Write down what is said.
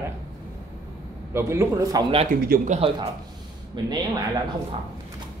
Đó. Rồi cái lúc nó phồng ra thì mình dùng cái hơi thở mình nén lại là nó không phồng.